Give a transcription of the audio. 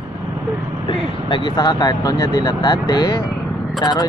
Tag-isa ka karton niya dilata, te. Charo.